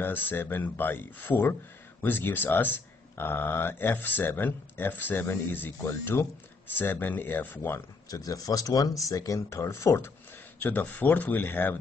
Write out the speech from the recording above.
7 by 4, which gives us F7. F7 is equal to 7F1. So the first one, second, third, fourth. So the fourth will have